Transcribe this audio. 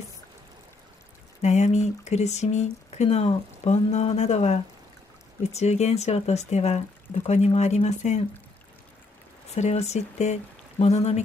す。悩み、苦しみ、苦悩、煩悩などは宇宙現象としてはどこにもありません。それを知ってものの見